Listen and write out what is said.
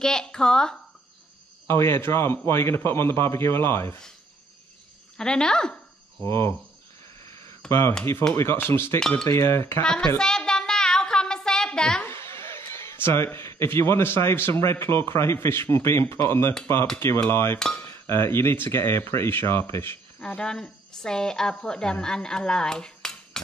Get caught. Oh yeah, drum. Why are you going to put them on the barbecue alive? I don't know. Whoa. Well, you thought we got some stick with the caterpillar. Come and save them now. Come and save them. So if you want to save some red claw crayfish from being put on the barbecue alive, you need to get here pretty sharpish. I don't say I put them on alive.